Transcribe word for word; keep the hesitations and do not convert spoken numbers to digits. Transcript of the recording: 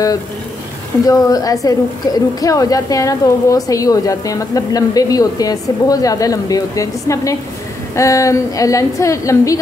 जो ऐसे रुख रूखे हो जाते हैं ना तो वो सही हो जाते हैं, मतलब लंबे भी होते हैं, इससे बहुत ज़्यादा लंबे होते हैं। जिसने अपने लेंथ लंबी।